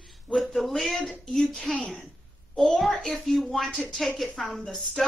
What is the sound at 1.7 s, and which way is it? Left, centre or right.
Music, left.